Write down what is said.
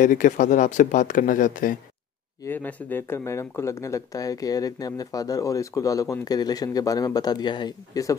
Eric के father आपसे बात करना चाहते हैं। ये मैसेज देखकर मैडम को लगने लगता है कि एरिक ने अपने फादर और स्कूल वालों को उनके रिलेशन के बारे में बता दिया है। ये सब।